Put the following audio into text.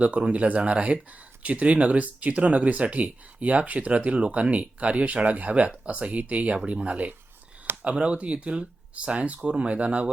करून दिल्या जाणार आहेत. चित्रनगरीसाठी या क्षेत्रातील लोकांनी कार्यशाळा घ्याव्यात, असंही ते यावेळी म्हणाले. अमरावती येथील सायन्स कोर मैदानावर.